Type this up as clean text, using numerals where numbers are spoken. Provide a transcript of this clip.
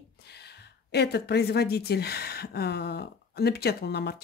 Этот производитель напечатал нам артикул.